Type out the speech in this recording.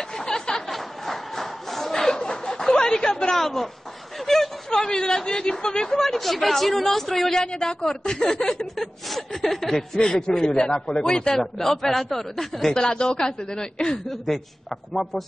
Cum adică bravo? Eu zic și oamenii de la tine din public, cum adică bravo? Și Vecinul nostru, Iulian, e de acord. Deci cine e vecinul Iulian? A, colegul Uite-l, nostru, da. Operatorul, da. Deci, De la două case de noi. Deci, acum poți.